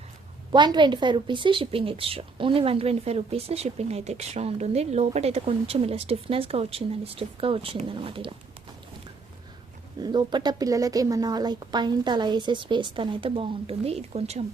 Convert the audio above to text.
125 rupees shipping extra. Only 125 rupees shipping అయితే extra ఉంటుంది. లోపల అయితే కొంచెం ఇలా స్టిఫ్నెస్గా వచ్చిందండి, స్టిఫ్గా వచ్చింది అనమాట. ఇలా లోపల పిల్లలకి ఏమన్నా లైక్ పాయింట్ అలా వేసేసి వేస్తానైతే బాగుంటుంది. ఇది కొంచెం.